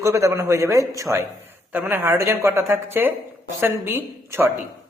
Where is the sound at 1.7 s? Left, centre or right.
Right.